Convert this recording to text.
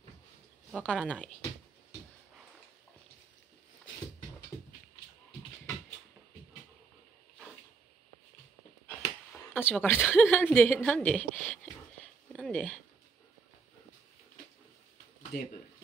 わからない。足分かれた。なんでなんでなんで？デブ。